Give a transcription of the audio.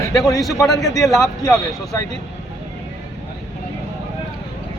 দেখুন, ইউসুফ পাঠানকে দিয়ে লাভ কি হবে সোসাইটি?